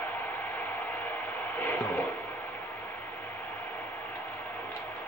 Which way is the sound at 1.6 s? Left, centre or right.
Left.